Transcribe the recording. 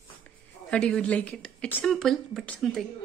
Thought you would like it. It's simple, but something.